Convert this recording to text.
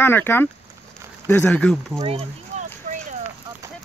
Connor, come. There's a good boy. If you all train a pit